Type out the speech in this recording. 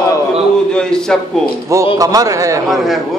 तुलू जो इस शब को वो कमर है।